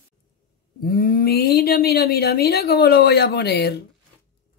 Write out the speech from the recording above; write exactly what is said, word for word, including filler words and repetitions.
Mira, mira, mira, mira cómo lo voy a poner.